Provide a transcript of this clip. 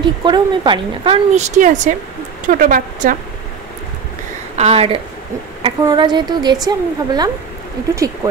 ঠিক করেও আমি পারি না, কারণ মিষ্টি আছে, ছোট বাচ্চা। আর এখন ওরা যেহেতু গেছে, আমি ভাবলাম একটু ঠিক করে।